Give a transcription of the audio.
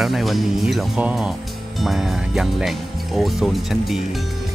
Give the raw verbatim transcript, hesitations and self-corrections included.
แล้วในวันนี้เราก็มายังแหล่งโอโซนชั้นดี